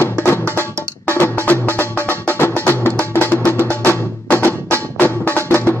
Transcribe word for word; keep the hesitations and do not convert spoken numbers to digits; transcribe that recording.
(no speech)